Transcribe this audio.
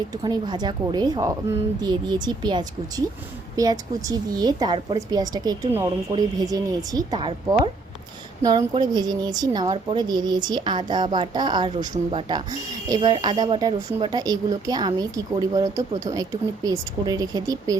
একটুখানি ভাজা করে দিয়ে দিয়েছি পেঁয়াজ কুচি। পেঁয়াজ কুচি দিয়ে তারপরে পেঁয়াজটাকে একটু নরম করে ভেজে নিয়েছি। তারপর নরম করে ভেজে নিয়েছি, নেওয়ার পরে দিয়ে দিয়েছি আদা বাটা আর রসুন বাটা। এবার আদা বাটা রসুন বাটা এগুলোকে আমি কি করি বলতো, প্রথম একটুখানি পেস্ট করে রেখে দিই। পেস্ট।